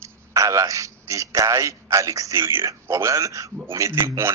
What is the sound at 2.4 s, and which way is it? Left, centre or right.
A man's voice, right.